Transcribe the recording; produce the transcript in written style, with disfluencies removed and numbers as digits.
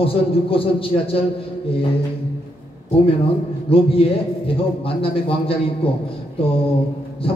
5호선, 6호선 지하철 보면은 로비에 대호 만남의 광장이 있고 또.